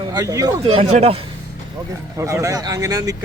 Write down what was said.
അയ്യോ, ചേട്ടാ. അവിടെ അങ്ങനെ.